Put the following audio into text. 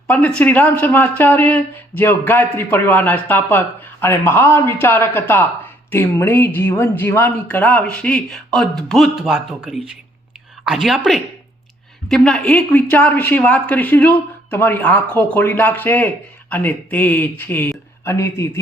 પંડિત શ્રી રામ શર્મા આચાર્ય, જેઓ ગાયત્રી પરિવારના સ્થાપક અને મહાન વિચારક હતા, તેમણે જીવન જીવવાની કળા વિશે અદ્ભુત વાતો કરી છે. આજે આપણે તેમના એક વિચાર વિશે વાત કરીશું જો તમારી આંખો ખોલી નાખશે, અને તે છે અનીતિથી.